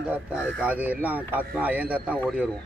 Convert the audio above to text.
அது எல்லாம் காற்றுலாம் அயந்தா தான் ஓடி வருவோம்.